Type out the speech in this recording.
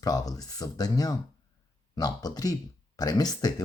Справились з завданням. Нам потрібно перемістити.